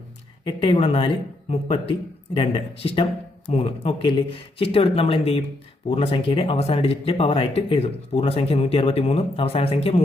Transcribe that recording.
8 ഗുണം 4 32, ശിഷ്ടം 3. ഓക്കെ അല്ലേ? ശിഷ്ടം എടുത്ത് നമ്മൾ എന്ത് ചെയ്യും? പൂർണ്ണസംഖ്യയുടെ അവസാന ഡിജിറ്റിന്റെ പവറായിട്ട് എഴുതും. പൂർണ്ണസംഖ്യ 163, അവസാന സംഖ്യ.